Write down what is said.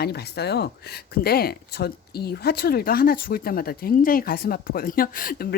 많이 봤어요. 근데 저 이 화초들도 하나 죽을 때마다 굉장히 가슴 아프거든요. 눈물.